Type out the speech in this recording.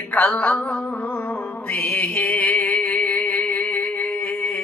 निकलते हैं।